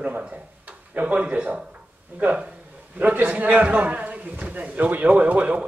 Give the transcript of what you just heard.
그놈한테 여건이 돼서. 그러니까 이렇게 생긴 놈 하나하나는 객체다. 요거 요거 요거 요거.